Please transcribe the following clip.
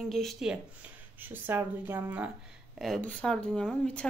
Geçti ya şu sardunyamla. Bu sardunyamın vitamin.